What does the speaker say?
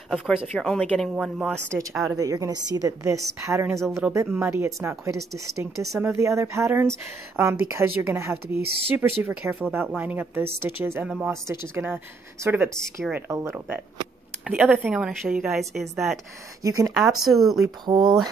Of course, if you're only getting one moss stitch out of it, you're going to see that this pattern is a little bit muddy. It's not quite as distinct as some of the other patterns because you're going to have to be super, super careful about lining up those stitches, and the moss stitch is going to sort of obscure it a little bit. The other thing I want to show you guys is that you can absolutely pull